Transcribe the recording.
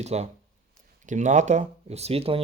Світла кімната, освітлення.